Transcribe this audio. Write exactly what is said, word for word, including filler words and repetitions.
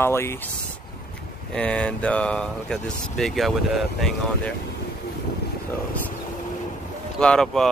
Mollies, and uh, look at this big guy with a thing on there. So a lot of uh,